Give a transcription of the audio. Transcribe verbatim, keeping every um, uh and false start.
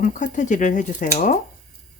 커트질을 해주세요.